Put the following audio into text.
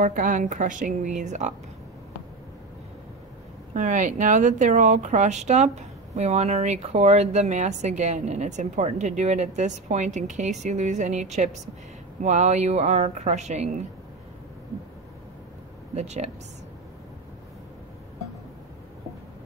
Work on crushing these up. Alright, now that they're all crushed up, we want to record the mass again, and it's important to do it at this point in case you lose any chips while you are crushing the chips.